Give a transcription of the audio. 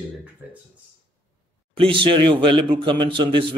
Interventions. Please share your valuable comments on this